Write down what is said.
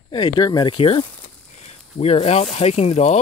Hey, Dirt Medic here. We are out hiking the dog.